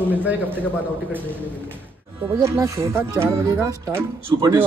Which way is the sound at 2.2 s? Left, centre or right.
Centre.